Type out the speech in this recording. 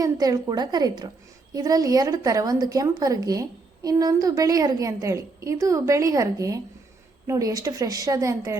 ಅಂತೇಳಿ ಕೂಡ ಕರೀತರು. ಇದರಲ್ಲಿ ಎರಡು ಥರ, ಒಂದು ಕೆಂಪು ಹರ್ಗೆ, ಇನ್ನೊಂದು ಬಿಳಿ ಹರ್ಗೆ ಅಂತೇಳಿ. ಇದು ಬಿಳಿ ಹರ್ಗೆ ನೋಡಿ ಎಷ್ಟು ಫ್ರೆಶ್ ಅದೆ ಅಂತೇಳಿ.